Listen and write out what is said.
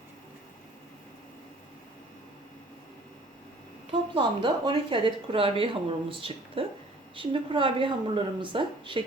Toplamda 12 adet kurabiye hamurumuz çıktı. Şimdi kurabiye hamurlarımıza şeker